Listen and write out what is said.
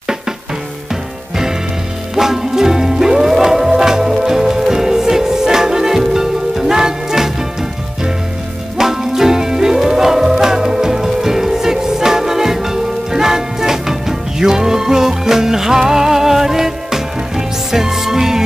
1, 2, 3, 4, 5, 6, 7, 8, 9, 10. 1, 2, 3, 4, 5, 6, 7, 8, 9, 10. You're broken hearted since we.